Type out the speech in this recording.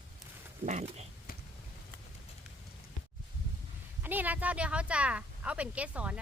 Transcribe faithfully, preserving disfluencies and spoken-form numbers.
บ้าน อันนี้นะเจ้าเดี๋ยวเขาจะเอาเป็นเกสรนะ